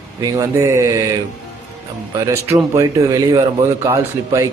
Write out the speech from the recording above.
இவங்க வந்து rest room போயிட்டு வெளியே வரும்போது கால் ஸ்லிப்பாகி.